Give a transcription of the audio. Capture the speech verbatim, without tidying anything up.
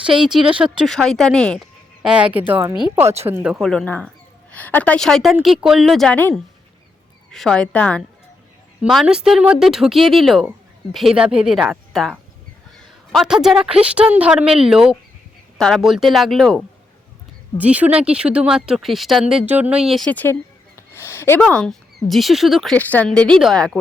সেই চিরশত্রু শয়তানের একদমই পছন্দ হলো না। আর তাই শয়তান কি করলো জানেন? শয়তান মানুষদের মধ্যে ঢুকিয়ে দিল ভেদাভেদের আত্মা। অর্থাৎ যারা খ্রিস্টান ধর্মের লোক, তারা বলতে লাগলো যিশু নাকি শুধুমাত্র খ্রিস্টানদের জন্যই এসেছেন এবং যিশু শুধু খ্রিস্টানদেরই দয়া।